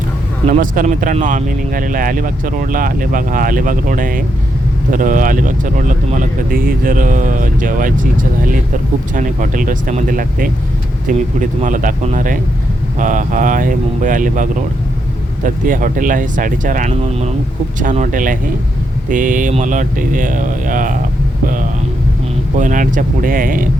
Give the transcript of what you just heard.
नमस्कार मित्रांनो, आम्ही निघालेलो आहे अलिबागच्या रोडला. अलिबाग हा अलिबाग रोड आहे. तर अलिबागच्या रोडला तुम्हाला कधीही जर जेवायची इच्छा झाली तर खूप छान एक हॉटेल रस्त्यामध्ये लागते, ते मी पुढे तुम्हाला दाखवणार आहे. हा आहे मुंबई अलिबाग रोड. तर ते हॉटेल आहे 4.5 आनंद म्हणून, खूप छान हॉटेल आहे ते. मला वाटते या पोयनाडच्या पुढे आहे.